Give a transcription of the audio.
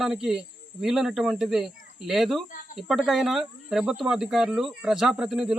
వీలైనటువంటిది లేదు. ఇప్పటికైనా ప్రభుత్వ అధికారులు, ప్రజాప్రతినిధులు.